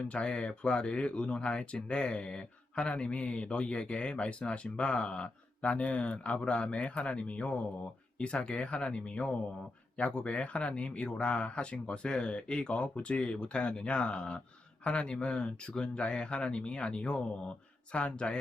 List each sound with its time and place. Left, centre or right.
0.0 s speech: left